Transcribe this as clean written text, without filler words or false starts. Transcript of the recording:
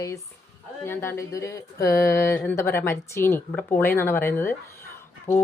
ഞാൻ എന്താണ്ട് ഇതൊരു എന്താ പറയുക, മരിച്ചീനി, ഇവിടെ പൂളയെന്നാണ് പറയുന്നത്.